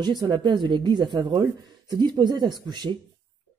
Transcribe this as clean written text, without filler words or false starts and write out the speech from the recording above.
Sur la place de l'église à Faverolles, se disposait à se coucher.